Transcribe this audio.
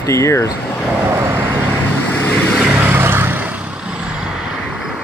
Years.